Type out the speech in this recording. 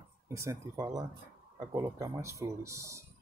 Incentivá-la a colocar mais flores.